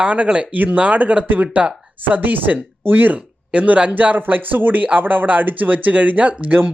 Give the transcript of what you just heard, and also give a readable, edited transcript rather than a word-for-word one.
ആനകളെ ഈ നാട് കടത്തിവിട്ട സതീശൻ ഉയിർ എന്നൊരു 5-6 ഫ്ലെക്സ് കൂടി അവിടെ അവിടെ അടിച്ചു വെച്ച് കഴിഞ്ഞാൽ.